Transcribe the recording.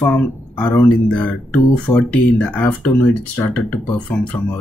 Around in the 2:40 in the afternoon, it started to perform from our